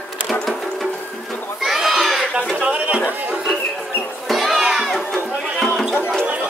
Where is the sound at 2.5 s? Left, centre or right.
Right.